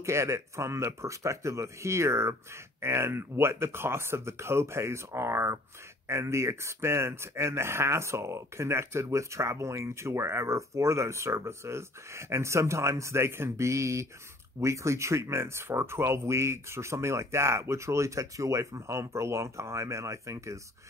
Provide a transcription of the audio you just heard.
At it from the perspective of here and what the costs of the copays are and the expense and the hassle connected with traveling to wherever for those services. And sometimes they can be weekly treatments for 12 weeks or something like that, which really takes you away from home for a long time and I think is